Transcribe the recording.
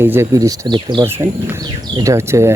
এই যে ব্রিজটা দেখতে পাচ্ছেন, এটা হচ্ছে